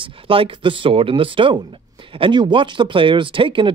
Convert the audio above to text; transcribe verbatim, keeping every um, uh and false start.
Like the Sword in the Stone. And you watch the players take in a